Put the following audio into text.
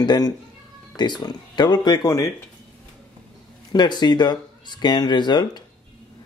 Then this one, double click on it. Let's see the scan result.